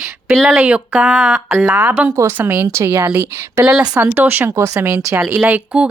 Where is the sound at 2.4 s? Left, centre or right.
Right.